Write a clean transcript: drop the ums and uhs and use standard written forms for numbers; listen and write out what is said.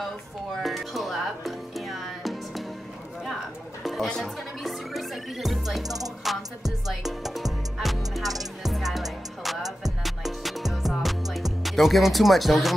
For pull up and yeah. Awesome. And it's gonna be super sick because it's like the whole concept is like I'm having this guy like pull up and then like he goes off like. Don't give him too much. Don't give him.